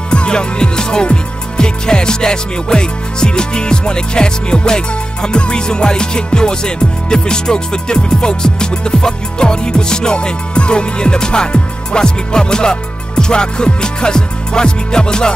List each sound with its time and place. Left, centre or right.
0.1 s speech: left